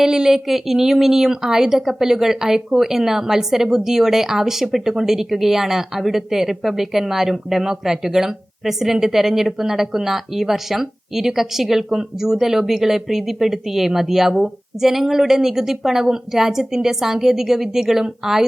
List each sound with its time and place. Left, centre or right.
0.0 s a woman's voice: centre